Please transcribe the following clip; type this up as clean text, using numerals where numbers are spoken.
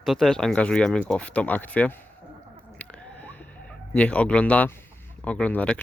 To też angażujemy go w tą akcję. Niech ogląda reklamy.